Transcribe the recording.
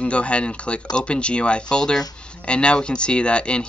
Go ahead and click Open GUI folder, and now we can see that in